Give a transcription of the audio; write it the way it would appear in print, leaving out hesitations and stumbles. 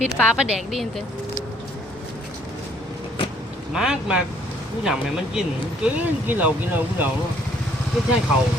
ปิดฝาปลาแดกดินเตอ มากมากกูหยำให้มันกินกินกินเหล้ากินเหล้ากินเหล้าเนาะ กินแค่เขา